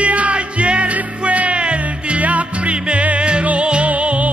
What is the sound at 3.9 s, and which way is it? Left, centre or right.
Music, right.